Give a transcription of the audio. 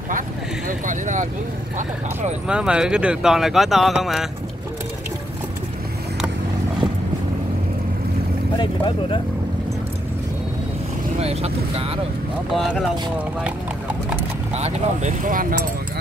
Phát, quay đi là cứ phát là phát rồi. Mà cứ được toàn là có to không à. Ở đây bị bớt rồi đó. Này sát thủ cá rồi. Bỏ qua cái lông bay. Cá chứ nó đến có ăn đâu.